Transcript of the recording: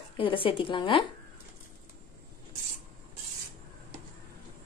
இதில் சேர்த்திக்கலாங்க.